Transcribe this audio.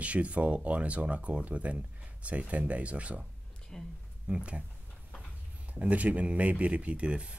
It should fall on its own accord within, say, 10 days or so. Okay. Okay. And the treatment may be repeated if